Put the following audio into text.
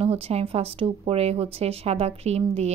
হচ্ছে আমি ফার্স্টে উপরে হচ্ছে সাদা ক্রিম দিয়ে।